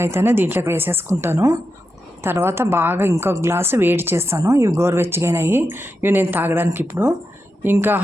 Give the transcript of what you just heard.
అయితేనే దీంట్లోకి వేసేసుకుంటాను. తర్వాత బాగా ఇంకో గ్లాసు వేడి చేస్తాను. ఇవి గోరువెచ్చగైనాయి, ఇవి నేను తాగడానికి ఇప్పుడు. ఇంకా.